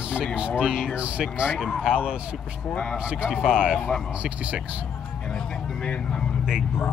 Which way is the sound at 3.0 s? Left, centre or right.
Centre.